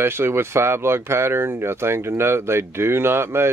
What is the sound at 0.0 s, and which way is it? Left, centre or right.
Speech, right.